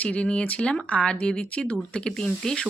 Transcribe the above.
চিড়ে নিয়েছিলাম। আর দিয়ে দিচ্ছি 2 থেকে 3টে।